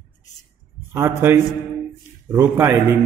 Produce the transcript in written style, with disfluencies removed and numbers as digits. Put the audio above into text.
આ થઈ રોકાયેલી.